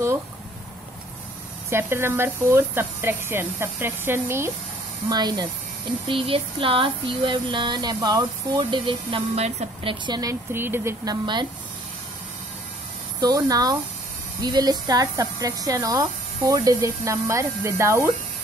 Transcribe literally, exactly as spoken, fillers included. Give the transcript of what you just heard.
So chapter number four, subtraction. Subtraction means minus. In previous class you have learned about four digit number subtraction and three digit number. So now we will start subtraction of four digit number without.